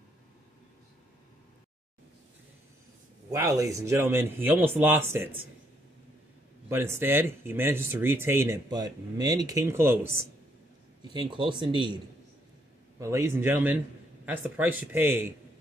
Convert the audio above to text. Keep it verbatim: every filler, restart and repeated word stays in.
Wow, ladies and gentlemen, he almost lost it. But instead, he manages to retain it. But man, he came close. He came close indeed. But ladies and gentlemen, that's the price you pay.